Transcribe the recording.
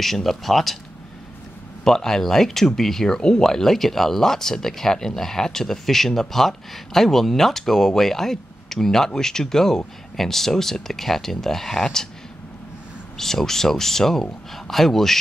In the pot. But I like to be here. Oh, I like it a lot, said the Cat in the Hat to the fish in the pot. I will not go away. I do not wish to go. And so, said the Cat in the Hat, so, so, so, I will.